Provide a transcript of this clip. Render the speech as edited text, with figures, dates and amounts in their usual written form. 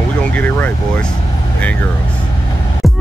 We're gonna get it right, boys and girls.